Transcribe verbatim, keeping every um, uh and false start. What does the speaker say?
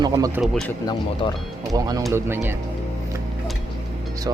Ka mag-troubleshoot ng motor o kung anong load man yan. So